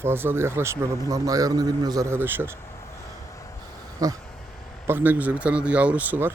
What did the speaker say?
Fazla da yaklaşmayalım. Bunların ayarını bilmiyoruz arkadaşlar. Hah. Bak ne güzel bir tane de yavrusu var.